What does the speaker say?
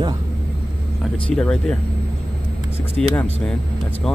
Yeah, I could see that right there. 68 amps, man. That's gone.